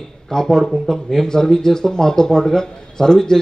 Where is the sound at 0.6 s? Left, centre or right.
Centre.